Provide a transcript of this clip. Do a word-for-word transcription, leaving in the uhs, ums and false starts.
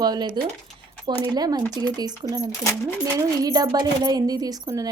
అవ్వలేదు. పోనీలే మంచిగా తీసుకున్నాను అనుకున్నాను. నేను ఈ డబ్బాలు ఇలా ఎందుకు తీసుకున్నాను.